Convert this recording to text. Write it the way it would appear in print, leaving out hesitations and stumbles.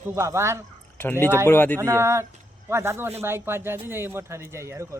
ખૂબ આભાર. ઠંડી જબ્બર વાતી હતી. અને વધારે તો અને બાઈક પાસ જતી ને એમાં ઠરી જાય યાર.